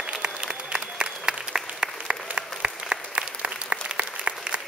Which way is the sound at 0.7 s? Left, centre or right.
Centre.